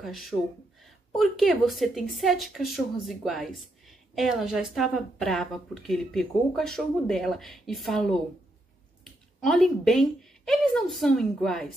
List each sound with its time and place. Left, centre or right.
0.0 s a woman's voice: centre